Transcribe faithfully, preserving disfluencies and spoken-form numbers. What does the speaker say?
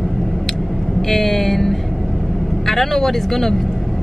And I don't know what is gonna.